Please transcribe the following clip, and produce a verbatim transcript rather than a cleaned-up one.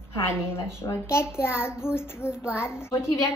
Hány éves vagy? Kettő augusztusban. Hogy hívják?